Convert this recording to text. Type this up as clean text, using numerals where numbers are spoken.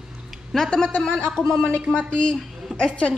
Nah teman-teman, aku mau menikmati es cendol.